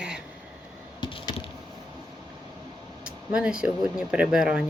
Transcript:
У мене сьогодні прибирання.